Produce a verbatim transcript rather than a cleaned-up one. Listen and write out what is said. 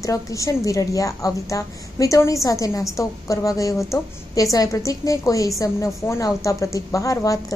કિશન વિરડિયા અવિતા મિત્રોની સાથે નાસ્તો કરવા ગયો હતો. તે સમયે પ્રતિકને કોઈ ઈસમનો ફોન આવતા પ્રતિક બહાર વાત.